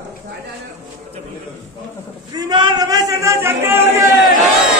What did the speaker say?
Shriman Ramesh.